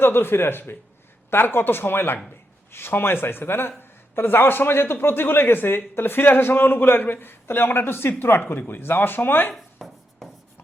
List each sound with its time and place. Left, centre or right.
0.0 s speech: left
9.6 s chopping: centre